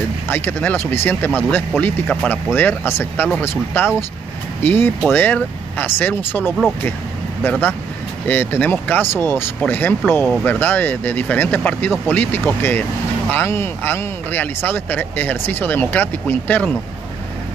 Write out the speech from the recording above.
Hay que tener la suficiente madurez política para poder aceptar los resultados y poder hacer un solo bloque, ¿verdad? Tenemos casos, por ejemplo, ¿verdad?, de diferentes partidos políticos que han realizado este ejercicio democrático interno.